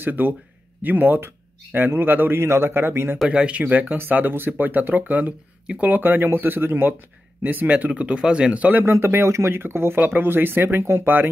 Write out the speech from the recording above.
De moto, no lugar da original da carabina. Se ela já estiver cansada, você pode estar trocando e colocando de amortecedor de moto nesse método que eu estou fazendo. Só lembrando também a última dica que eu vou falar para vocês, sempre comparem.